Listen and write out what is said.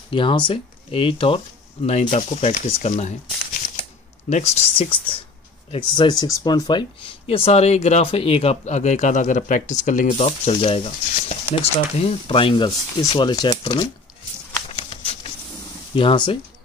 यहाँ से 8 और 9 आपको प्रैक्टिस करना है। Next 6th exercise 6.5, ये सारे ग्राफ है, एक आप अगर एक आधा अगर प्रैक्टिस कर लेंगे तो आप चल जाएगा। नेक्स्ट आते हैं ट्राइंगल्स, इस वाले चैप्टर में यहाँ से।